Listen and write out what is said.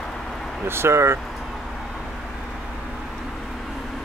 Yes, sir.